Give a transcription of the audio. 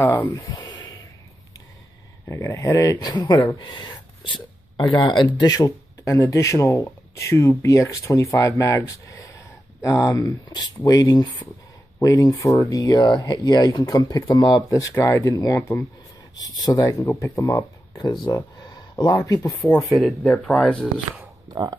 I got a headache, whatever. So I got an additional 2 BX25 mags. Just waiting for the, yeah, you can come pick them up. This guy didn't want them, so that I can go pick them up, because a lot of people forfeited their prizes.